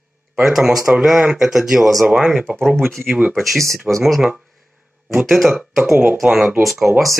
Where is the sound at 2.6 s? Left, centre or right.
Centre.